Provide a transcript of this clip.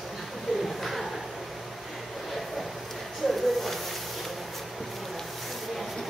就有这种。